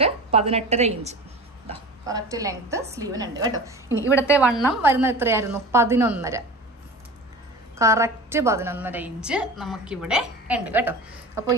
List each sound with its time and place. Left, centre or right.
0.0 s a woman's voice: centre
4.0 s a woman's voice: centre
7.8 s a woman's voice: centre